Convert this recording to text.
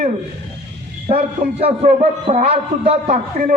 तर तुमच्या सोबत प्रहार सुद्धा ताकदीने.